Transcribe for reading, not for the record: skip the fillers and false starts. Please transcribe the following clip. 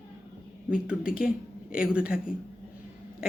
মৃত্যুর দিকে এগোতে থাকে।